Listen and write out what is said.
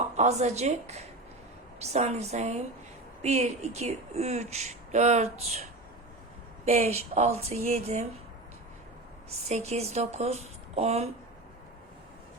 Azacık. Bir saniye sayayım. 1, 2, 3, 4, 5, 6, 7, 8, 9, 10.